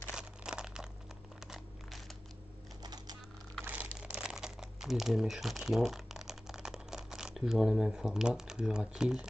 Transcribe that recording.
Deuxième échantillon, toujours le même format, toujours à tige.